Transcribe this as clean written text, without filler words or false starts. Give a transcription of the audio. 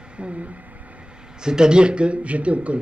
C'est-à-dire que j'étais au collège.